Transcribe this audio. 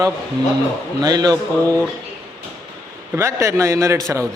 நைலோப்பூர். Back tyre என்ன rate sir ஆகுது?